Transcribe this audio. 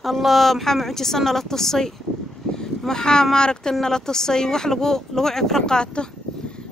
Allah, maxaa mucjiso nala tusay, maxaa maaragta nala tusay, wax lagu cibro qaato.